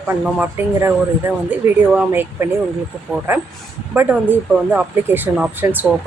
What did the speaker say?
பண்ணணும் அப்படிங்கிற ஒரு இதை வந்து வீடியோவாக மேக் பண்ணி உங்களுக்கு போடுறேன். பட் வந்து இப்போ வந்து application options open.